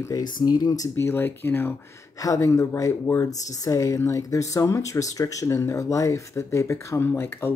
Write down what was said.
Base, needing to be like, you know, having the right words to say. And like, there's so much restriction in their life that they become like a